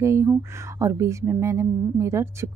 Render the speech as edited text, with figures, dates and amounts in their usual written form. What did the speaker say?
गई हूँ और बीच में मैंने मिरर चिपका।